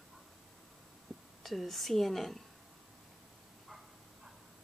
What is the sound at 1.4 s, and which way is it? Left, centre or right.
Speech, centre.